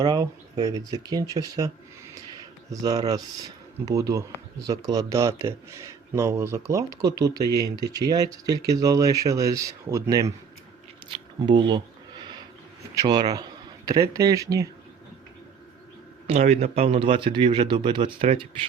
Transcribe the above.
Вивід закінчився. Зараз буду закладати нову закладку. Тут є індичі яйця, тільки залишились. Одним було вчора 3 тижні. Навіть, напевно, 22 вже доби, 23 пішло.